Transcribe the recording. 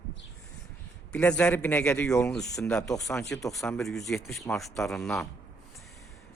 Biləcəri Binəqədi yolunun üstündə 92, 91, 170 marşrutlarından.